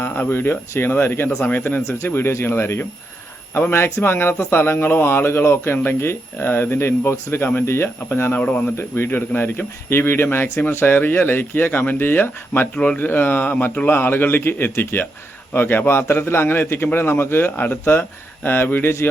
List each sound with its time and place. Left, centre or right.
0.0 s speech: left
12.7 s speech: left
13.1 s speech: left